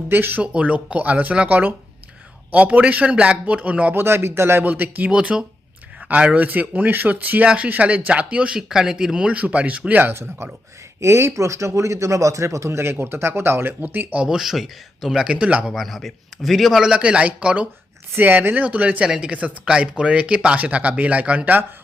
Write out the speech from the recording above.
উদ্দেশ্য ও লক্ষ্য আলোচনা করো। অপারেশন ব্ল্যাকবোর্ড ও নবোদয় বিদ্যালয় বলতে কী বোঝো? আর রয়েছে 1986 সালের জাতীয় শিক্ষানীতির মূল সুপারিশগুলি আলোচনা করো। এই প্রশ্নগুলি যদি তোমরা বছরের প্রথম থেকে করতে থাকো, তাহলে অতি অবশ্যই তোমরা কিন্তু লাভবান হবে। ভিডিও ভালো লাগলে লাইক করো, চ্যানেলে নতুন হলে চ্যানেলটিকে সাবস্ক্রাইব করে রেখে পাশে থাকা বেল আইকনটা।